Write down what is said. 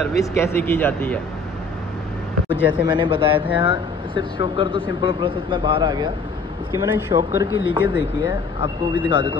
Service कैसे की जाती है। तो जैसे मैंने बताया था, यहाँ सिर्फ शॉकर तो सिंपल प्रोसेस में बाहर आ गया। इसकी मैंने शॉकर की लीकेज देखी है, आपको भी दिखा देता हूँ।